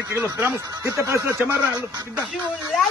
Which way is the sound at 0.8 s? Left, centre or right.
Right.